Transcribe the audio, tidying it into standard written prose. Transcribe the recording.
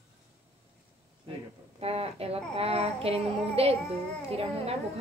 Ela tá querendo morder, tira a mão da boca.